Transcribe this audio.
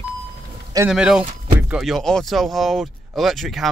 In the middle, we've got your auto hold, electric